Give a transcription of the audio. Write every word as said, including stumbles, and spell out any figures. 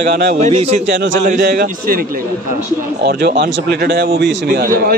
लगाना है वो भी इसी चैनल से लग जाएगा, इससे निकलेगा। हाँ। और जो अनस्प्लिटेड है वो भी इसमें आ जाएगा।